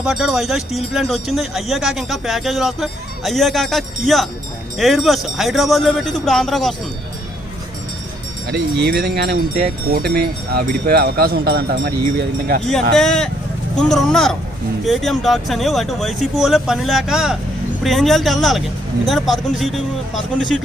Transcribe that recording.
పడ్డాడు. Vizag steel plant వచ్చింది. అయ్యే కాక ఇంకా ప్యాకేజీలు వస్తున్నాయి. అయ్యే కాక Kia air bus హైదరాబాద్లో పెట్టింది, ఇప్పుడు ఆంధ్రాకి వస్తుంది. అంటే ఈ విధంగానే ఉంటే కూటమి విడిపోయే అవకాశం ఉంటుందంట మరి ఈ విధంగా? ఈ అంటే కొందరు ఉన్నారు పేటిఎం డాగ్స్ అని, అంటే వైసీపీ వాళ్ళే పని లేక ఇప్పుడు ఏం చేయాలో తెలదు వాళ్ళకి. ఎందుకంటే 11 సీట్లు.